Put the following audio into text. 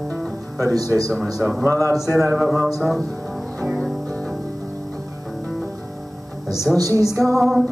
If I do say so myself. Am I allowed to say that about my own song? So she's gone.